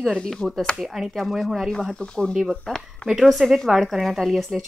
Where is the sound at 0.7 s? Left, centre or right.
Centre.